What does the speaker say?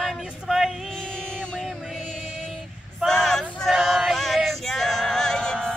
Своими мы пообщаемся.